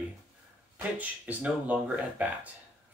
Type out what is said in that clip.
Pitch is no longer at bat.